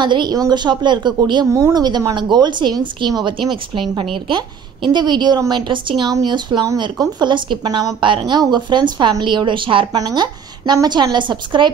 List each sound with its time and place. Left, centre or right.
0.0 s a woman's voice: right
1.5 s a woman's voice: right
5.5 s a woman's voice: right
8.0 s a woman's voice: right
9.2 s a woman's voice: right
9.9 s a woman's voice: right